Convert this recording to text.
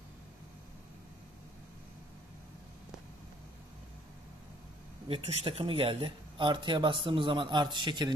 Ve tuş takımı geldi. Artıya bastığımız zaman artı şekerin.